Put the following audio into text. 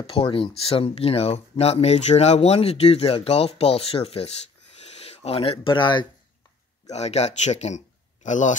Porting, some, you know, not major. And I wanted to do the golf ball surface on it, but I got chicken. I lost.